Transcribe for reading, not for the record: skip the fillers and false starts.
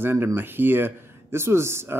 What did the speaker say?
Alexander Mejia. This was